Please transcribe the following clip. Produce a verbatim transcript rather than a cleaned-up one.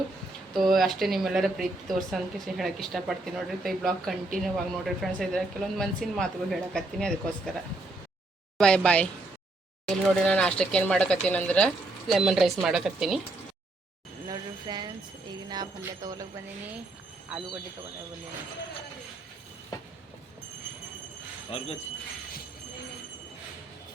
ತೋ ಅಷ್ಟೇ ನಿಮ್ಮೆಲ್ಲರ ಪ್ರೀತಿ ತೋರ್ಸಂತ ಹೇಳಕ್ಕೆ ಇಷ್ಟಪಡ್ತೀನಿ ನೋಡ್ರಿ. ಈ ಬ್ಲಾಗ್ ಕಂಟಿನ್ಯೂ ಆಗಿ ನೋಡ್ರಿ ಫ್ರೆಂಡ್ಸ್. ಇದ್ರ ಕೆಲವೊಂದು ಮನ್ಸಿನ ಮಾತುಗಳು ಹೇಳಕತ್ತೀನಿ, ಅದಕ್ಕೋಸ್ಕರ. ಬಾಯ್ ಬಾಯ್. ಇಲ್ಲಿ ನೋಡಿ, ನಾನು ನಾಷ್ಟಕ್ಕೆ ಏನು ಮಾಡಕತ್ತೀನಿ ಅಂದ್ರೆ ಲೆಮನ್ ರೈಸ್ ಮಾಡಕತ್ತೀನಿ. ನೋಡ್ರಿ ಫ್ರೆಂಡ್ಸ್, ಈಗ ನಾ ಪಲ್ಯ ತೊಗೊಳಕ್ ಬಂದೀನಿ, ಆಲೂಗಡ್ಡೆ ತೊಗೊಳಕ್ ಬಂದೀನಿ. और कुछ?